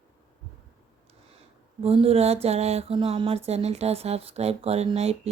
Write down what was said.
বন্ধুরা, যারা এখনও আমার চ্যানেলটা সাবস্ক্রাইব করেন নাই,